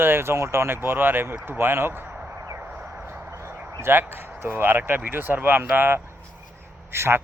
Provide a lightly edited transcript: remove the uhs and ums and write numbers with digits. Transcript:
জঙ্গলটা অনেক বড় আর একটু ভয়ানক। যাক, তো আরেকটা ভিডিও ছাড়বো আমরা। শাক।